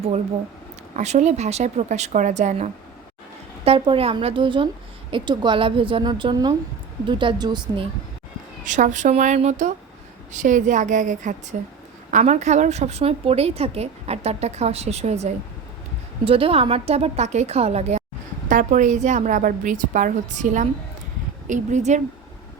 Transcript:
বলবো, আসলে ভাষায় প্রকাশ করা যায় না। তারপরে আমরা দুজন একটু গলা ভেজানোর জন্য দুটা জুস নিই। সব সময়ের মতো সেই যে আগে আগে খাচ্ছে। আমার খাবার সবসময় পড়েই থাকে আর তারটা খাওয়া শেষ হয়ে যায়, যদিও আমারটা আবার তাকেই খাওয়া লাগে। তারপরে এই যে আমরা আবার ব্রিজ পার হচ্ছিলাম। এই ব্রিজের।